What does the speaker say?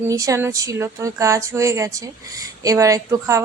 মিশানো ছিল, তো কাজ হয়ে গেছে। এবার একটু খাবার।